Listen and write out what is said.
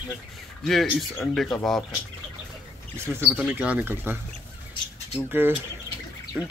ये इस अंडे का बाप है, इसमें से पता नहीं क्या निकलता है, क्योंकि।